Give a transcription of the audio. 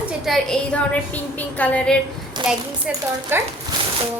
যেটার এই ধরনের পিঙ্ক পিঙ্ক কালারের লেগিংসের দরকার। তো।